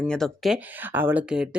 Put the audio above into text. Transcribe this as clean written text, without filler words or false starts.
പറഞ്ഞതൊക്കെ അവൾ കേട്ട്.